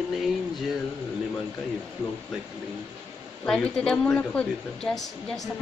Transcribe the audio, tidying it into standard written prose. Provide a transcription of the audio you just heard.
An angel. Liman ka, you float like an angel. Fly Me to the Moon na pud. Just.